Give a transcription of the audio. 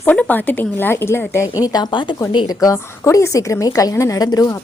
பொண்ணு பார்த்துட்டீங்களா? இல்லை அத்தை, இனி தான் பார்த்து கொண்டே இருக்கோம், கூடிய சீக்கிரமே கல்யாணம் நடந்துரும்.